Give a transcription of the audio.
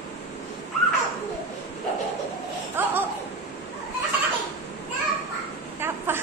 Oh, oh. Kappa.